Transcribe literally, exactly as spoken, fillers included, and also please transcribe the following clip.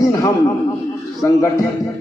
दिन हम संगठित।